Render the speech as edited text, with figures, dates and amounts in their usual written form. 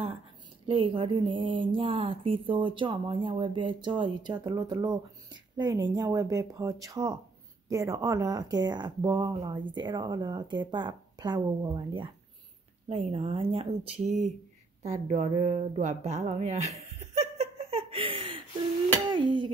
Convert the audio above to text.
လေခေါ်ဒူနေညသီသိုကြော့မညဝဲဘဲကြောရီကြောတလို့တလို့လေနေညဝဲဘဲဖောချော့ရဲတော့အော်လာကဲဘောလာရဲတော့အော်လာကဲပဖလာဝဝဝန်ဒီလေနော်ညဥချီတာဒေါ်ဒွာဘာလာမြလေ။